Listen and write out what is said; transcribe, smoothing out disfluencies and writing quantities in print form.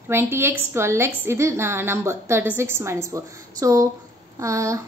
20x, 12x, இது number 36 minus 4. So.